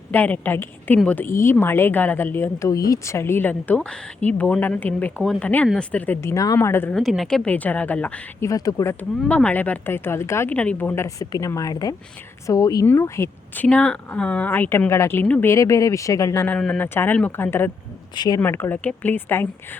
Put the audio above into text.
ಡೈರೆಕ್ಟಾಗಿ ತಿನ್ಬೋದು. ಈ ಮಳೆಗಾಲದಲ್ಲಿ ಅಂತೂ, ಈ ಚಳಿಲಂತೂ ಈ ಬೋಂಡಾನ ತಿನ್ನಬೇಕು ಅಂತಲೇ ಅನ್ನಿಸ್ತಿರುತ್ತೆ. ದಿನಾ ಮಾಡಿದ್ರೂ ತಿನ್ನೋಕ್ಕೆ ಬೇಜಾರಾಗಲ್ಲ. ಇವತ್ತು ಕೂಡ ತುಂಬ ಮಳೆ ಬರ್ತಾಯಿತ್ತು, ಅದಕ್ಕಾಗಿ ನಾನು ಈ ಬೋಂಡ ರೆಸಿಪಿನ ಮಾಡಿದೆ. ಸೊ ಇನ್ನೂ ಹೆಚ್ಚಿನ ಐಟಮ್ಗಳಾಗಲಿ, ಇನ್ನೂ ಬೇರೆ ಬೇರೆ ವಿಷಯಗಳನ್ನ ನಾನು ನನ್ನ ಚಾನಲ್ ಮುಖಾಂತರ ಶೇರ್ ಮಾಡ್ಕೊಳ್ಳೋಕ್ಕೆ ಪ್ಲೀಸ್ thank.